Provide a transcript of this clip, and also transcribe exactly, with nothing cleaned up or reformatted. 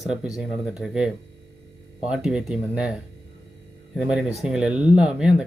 சிறப்பு விஷயங்கள் நடந்துகிட்ருக்கு, பாட்டி வைத்தியம் என்ன, இந்த மாதிரியான விஷயங்கள் எல்லாமே அந்த.